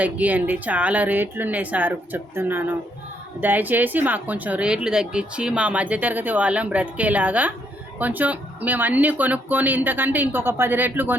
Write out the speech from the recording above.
తగ్గియండి. చాలా రేట్లు ఉన్నాయి సారు, చెప్తున్నాను. దయచేసి మాకు కొంచెం రేట్లు తగ్గించి మా మధ్యతరగతి వాళ్ళం బ్రతికేలాగా కొంచెం మేము అన్నీ కొనుక్కొని ఇంతకంటే ఇంకొక 10 రెట్లు.